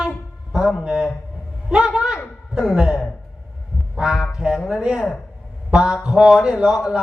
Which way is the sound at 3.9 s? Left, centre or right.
Centre.